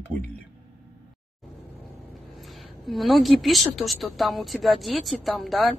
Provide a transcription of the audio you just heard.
Поняли. Многие пишут то, что там у тебя дети, там, да.